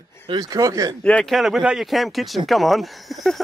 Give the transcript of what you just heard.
Who's cooking? Yeah, Caleb, whip out your camp kitchen, come on.